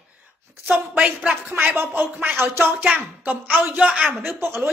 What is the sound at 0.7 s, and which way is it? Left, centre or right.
Speech, centre.